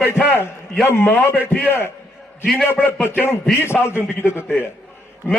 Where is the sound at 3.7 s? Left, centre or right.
Left.